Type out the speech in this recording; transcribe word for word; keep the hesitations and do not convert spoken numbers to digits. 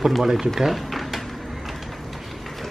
Pun boleh juga.